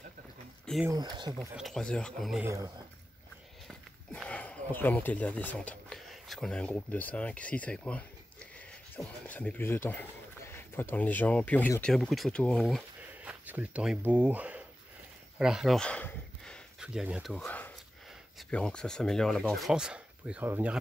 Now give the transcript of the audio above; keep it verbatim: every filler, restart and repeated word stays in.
Et on, ça va faire trois heures qu'on est euh, entre la montée et la descente. Parce qu'on a un groupe de cinq, six avec moi. Ça, ça met plus de temps. Faut attendre les gens. Puis ils ont tiré beaucoup de photos en haut. Parce que le temps est beau. Voilà, alors, je vous dis à bientôt. Espérons que ça s'améliore là-bas en France. Vous pouvez revenir.